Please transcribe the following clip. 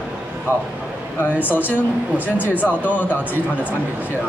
好，首先我先介绍东尔达集团的产品线啊。